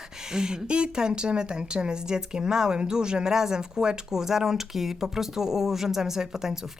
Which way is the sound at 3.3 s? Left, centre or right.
Centre.